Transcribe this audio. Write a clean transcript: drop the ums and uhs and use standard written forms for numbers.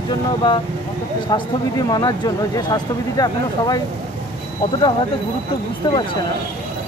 জন্য বা স্বাস্থ্যবিধি মানার জন্য, যে স্বাস্থ্যবিধিটা এখনও সবাই অতটা হয়তো গুরুত্ব বুঝতে পারছে না।